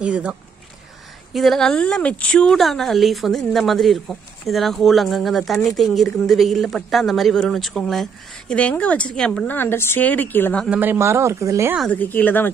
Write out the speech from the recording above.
இதுதான். இதில் நல்ல மெச்சூர்டான லீஃப் வந்து இந்த மாதிரி இருக்கும். இதெல்லாம் ஹோல் அங்கங்கே அந்த தண்ணி தேங்கி இருக்குது, வெயிலில் பட்டா அந்த மாதிரி வரும்னு வச்சுக்கோங்களேன். இதை எங்கே வச்சுருக்கேன் அப்படின்னா அண்டர் ஷேடு கீழே தான். இந்த மாதிரி மரம் இருக்குது இல்லையா, அதுக்கு கீழே தான்.